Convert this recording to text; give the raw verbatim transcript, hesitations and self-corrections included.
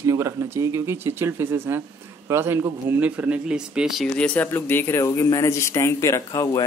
को रखना चाहिए, क्योंकि चिचिल फिशेस हैं, थोड़ा सा इनको घूमने फिरने के लिए स्पेस चाहिए। जैसे आप लोग देख रहे होगे मैंने जिस टैंक पे रखा हुआ है।